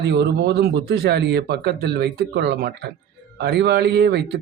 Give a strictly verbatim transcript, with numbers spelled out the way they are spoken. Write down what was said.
ஒருபோதும் புத்திசாலியை பக்கத்தில் வைத்துக் கொள்ள மாட்டான், அறிவாளியே வைத்துக்.